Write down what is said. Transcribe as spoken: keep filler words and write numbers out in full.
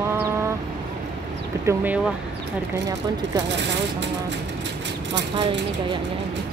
Gedung mewah, harganya pun juga nggak tahu, sangat mahal ini kayaknya ini.